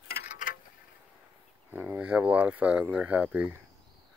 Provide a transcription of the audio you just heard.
They have a lot of fun. They're happy.